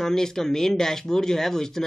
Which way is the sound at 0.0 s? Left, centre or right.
Centre.